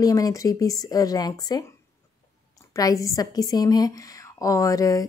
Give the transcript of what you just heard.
लिया मैंने 3 piece rank से, प्राइस सबकी सेम है और।